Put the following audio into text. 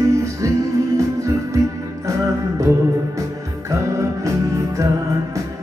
Sehnsucht mit an Bord, Kapitän.